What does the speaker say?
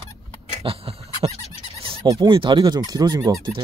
뽕이 다리가 좀 길어진 것 같기도 해.